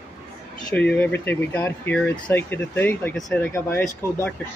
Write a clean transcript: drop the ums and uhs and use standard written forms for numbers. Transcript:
Show you everything we got here at Sankaty. Like I said, I got my ice cold Dr.